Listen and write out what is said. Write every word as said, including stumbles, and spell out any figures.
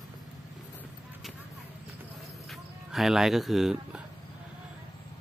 ไฮไลท์ก็คือ